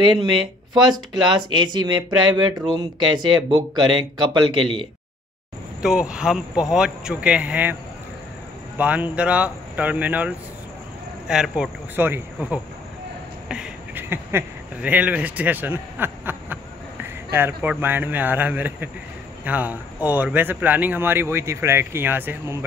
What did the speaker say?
Train में first class AC में private room कैसे बुक करें कपल के लिए। तो हम पहुंच चुके हैं Bandra terminal airport, sorry railway station. Airport mind में आ रहा है मेरे। हाँ, और वैसे प्लानिंग हमारी वही थी फ़्लाइट की यहाँ से मुंबई।